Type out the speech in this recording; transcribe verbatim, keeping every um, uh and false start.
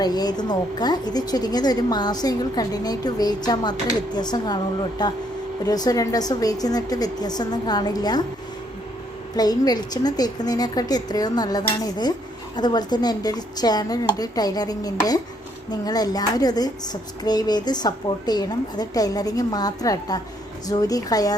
Try ചെയ്ത് നോക്കുക. ഇത് ചുരുങ്ങിയത് ഒരു മാസമെങ്കിലും കണ്ടിന്യൂ ആയിട്ട് ഉപയോഗിച്ചാൽ മാത്രമേ വ്യത്യാസം കാണുള്ളൂ കേട്ടോ. ഒരു ദിവസം രണ്ട് ദിവസം ഉപയോഗിച്ച് നിന്നിട്ട് വ്യത്യാസമൊന്നും കാണില്ല. പ്ലെയിൻ വെളിച്ചെണ്ണ തേക്കുന്നതിനെക്കാട്ടി എത്രയോ നല്ലതാണിത്. അതുപോലെ തന്നെ എന്റെ ഒരു ചാനലുണ്ട് ടൈലറിങ്ങിന്റെ. നിങ്ങളെല്ലാവരും അത് സബ്സ്ക്രൈബ് ചെയ്ത് സപ്പോർട്ട് ചെയ്യണം. അത് ടൈലറിങ് മാത്രം കേട്ടോ. സൂരി ഹയാ.